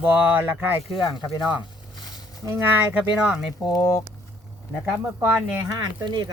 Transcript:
บ่ระคายเคืองครับพี่น้อง ง่ายๆครับพี่น้องในปลูก นะครับ เมื่อก่อนในห้านตัวนี้